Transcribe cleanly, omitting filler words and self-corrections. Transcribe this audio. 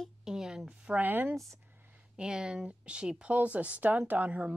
and friends, and she pulls a stunt on her